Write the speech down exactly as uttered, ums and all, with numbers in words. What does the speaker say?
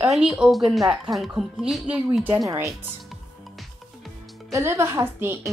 Only organ that can completely regenerate. The liver has the